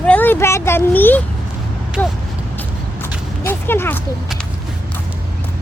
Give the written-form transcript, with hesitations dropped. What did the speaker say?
Really bad than me. So this can happen.